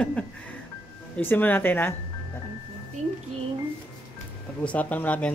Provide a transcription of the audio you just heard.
Ayusin muna natin ha. Thinking. Pag-usapan muna natin.